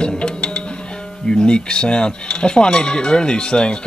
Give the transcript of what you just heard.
Unique sound. That's why I need to get rid of these things.